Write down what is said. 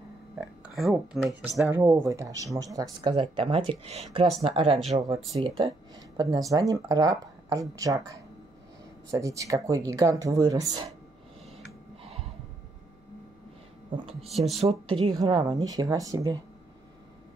Крупный, здоровый даже, можно так сказать, томатик красно-оранжевого цвета под названием Раб Арджак. Смотрите, какой гигант вырос. Вот, 703 грамма, нифига себе.